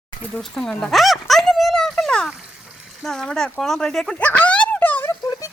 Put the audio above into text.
ഈ ദുഷ്ടം കണ്ട അതിന്റെ മേലാക്കല്ല. നമ്മുടെ കുളം റെഡിയാക്കൊണ്ട്. അവനെ.